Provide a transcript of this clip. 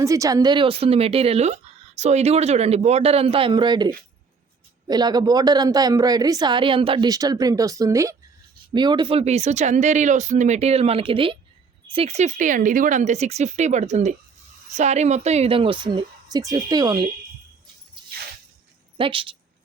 Fancy Chanderi వస్తుంది material. So ఇది కూడా చూడండి, బోర్డర్ అంతా ఎంబ్రాయిడరీ, ఇలాగ బోర్డర్ అంతా ఎంబ్రాయిడరీ, శారీ అంతా డిజిటల్ ప్రింట్ వస్తుంది. బ్యూటిఫుల్ పీసు, చందేరీలో వస్తుంది మెటీరియల్ మనకి. ఇది 650 అండి. ఇది కూడా అంతే, 650 పడుతుంది. శారీ మొత్తం ఈ విధంగా వస్తుంది, 650 ఓన్లీ. నెక్స్ట్.